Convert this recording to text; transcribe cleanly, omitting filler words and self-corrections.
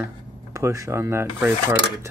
Push on that gray part of the